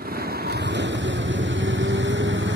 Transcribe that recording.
(no speech)